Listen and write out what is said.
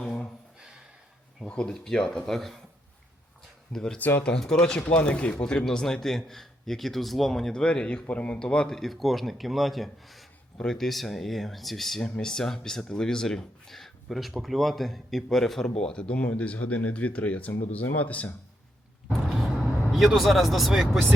Виходить п'ята, так? Дверцята. Коротше, план який? Потрібно знайти, які тут зломані двері, їх поремонтувати і в кожній кімнаті пройтися і ці всі місця після телевізорів перешпаклювати і перефарбувати. Думаю, десь години 2-3 я цим буду займатися. Їду зараз до своїх постійних.